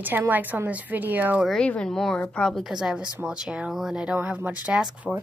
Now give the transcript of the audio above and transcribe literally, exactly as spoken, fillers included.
ten likes on this video, or even more, probably because I have a small channel and I don't have much to ask for.